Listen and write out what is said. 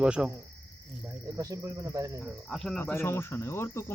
বসাও। এই পাশে বসবে না, বাইরে নিয়ে যাবো। আসেন না, বাইরে। সমস্যা নেই, ওর তো।